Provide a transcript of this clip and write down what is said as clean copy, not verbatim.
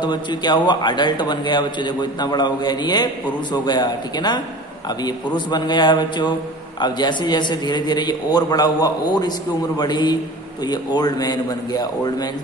तो बच्चों क्या हुआ, अडल्ट बन गया बच्चों। देखो इतना बड़ा हो गया, ये पुरुष हो गया, ठीक है ना। अब ये पुरुष बन गया है बच्चों। अब जैसे जैसे धीरे धीरे ये और बड़ा हुआ और इसकी उम्र बढ़ी तो ये ओल्ड मैन बन गया। Old man.